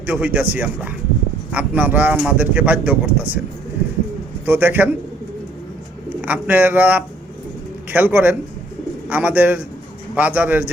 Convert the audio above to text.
হইতাছি আমরা, আপনারা আমাদেরকে বাধ্য করতেছেন। তো দেখেন, আপনারা খেয়াল করেন আমাদের বাজারের যে।